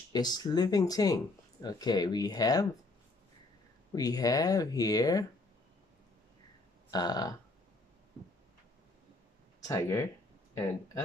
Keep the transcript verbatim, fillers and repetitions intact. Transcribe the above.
Is living thing. Okay, we have we have here a tiger and a